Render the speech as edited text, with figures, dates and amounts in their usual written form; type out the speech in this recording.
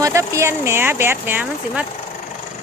หัวแต่เปลี่ยนแหมแบตแหมมันสิมา